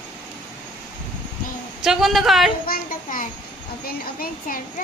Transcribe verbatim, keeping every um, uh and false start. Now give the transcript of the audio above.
চোখ বন্ধ কর। Open open.